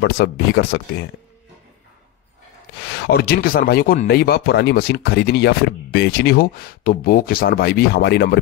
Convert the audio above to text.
WhatsApp भी कर सकते हैं। और जिन किसान भाइयों को नई व पुरानी मशीन खरीदनी या फिर बेचनी हो तो वो किसान भाई भी हमारे नंबर।